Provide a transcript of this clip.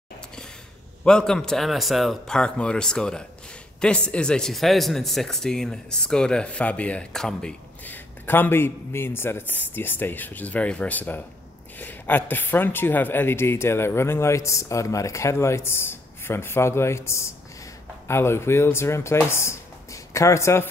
Welcome to MSL Park Motors Skoda. This is a 2016 Skoda Fabia Combi. The Combi means that it's the estate, which is very versatile. At the front you have LED daylight running lights, automatic headlights, front fog lights, alloy wheels are in place. Car itself